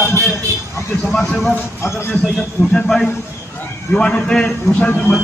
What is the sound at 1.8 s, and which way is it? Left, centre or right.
Speech, left.